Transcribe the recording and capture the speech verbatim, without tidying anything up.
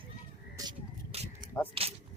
बस.